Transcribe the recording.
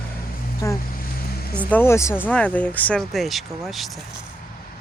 Здалося, знаєте, як сердечко, бачите?